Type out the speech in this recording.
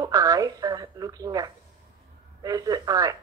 Eyes looking at it. There's an eye.